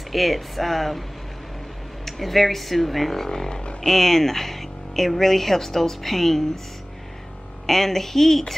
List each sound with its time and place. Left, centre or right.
0.1 s speech: centre
2.0 s speech: centre
3.3 s speech: left
7.6 s speech: centre